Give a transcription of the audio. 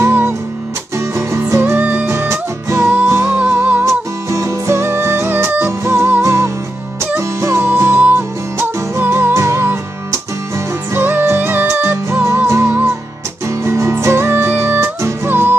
Until you call, until you call, you call for me. Until you call, until you call.